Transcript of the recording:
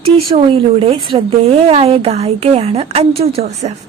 ഷോയിലൂടെ ശ്രദ്ധേയയായ ഗായികയാണ് Anju Joseph.